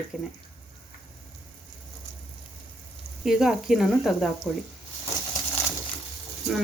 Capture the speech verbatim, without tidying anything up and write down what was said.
ಈಗ ಅಕ್ಕಿ ನಾನು ತೆಗ್ದು ಹಾಕ್ಕೊಳ್ಳಿ. ನಾನು.